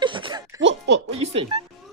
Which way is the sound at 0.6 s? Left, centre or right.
Right.